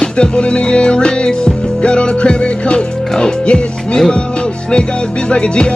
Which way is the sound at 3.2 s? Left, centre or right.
Left.